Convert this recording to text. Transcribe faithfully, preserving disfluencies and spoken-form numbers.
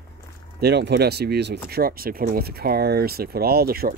They don't put S U Vs with the trucks. They put them with the cars. They put all the trucks.